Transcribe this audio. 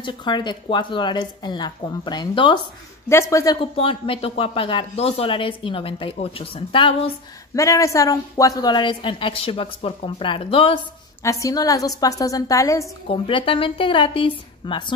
Card de $4 en la compra en dos. Después del cupón me tocó pagar $2.98. Me regresaron $4 en Extra Bucks por comprar dos. Haciendo las dos pastas dentales completamente gratis, más.